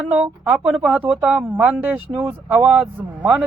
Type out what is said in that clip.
आपण पाहत होता माणदेश न्यूज, आवाज मान.